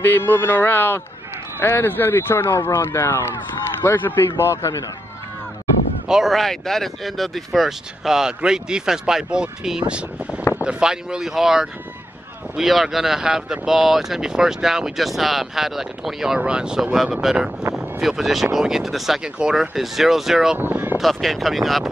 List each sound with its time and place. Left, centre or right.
0.0 s speech: left
3.8 s a man's voice: left
6.0 s speech: centre
6.3 s speech: centre
16.3 s speech: centre
20.5 s speech: right
21.0 s speech: centre